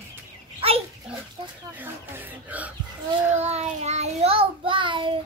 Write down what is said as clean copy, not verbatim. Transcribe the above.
Ay!